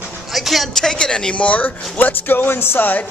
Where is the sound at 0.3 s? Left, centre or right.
Centre; by 3.1 s left.